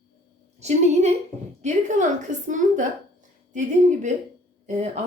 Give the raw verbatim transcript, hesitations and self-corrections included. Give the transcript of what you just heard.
Şimdi yine geri kalan kısmını da dediğim gibi e,